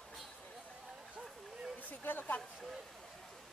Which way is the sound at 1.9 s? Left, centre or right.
Left.